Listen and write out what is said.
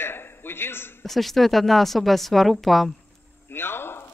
Существует одна особая сварупа.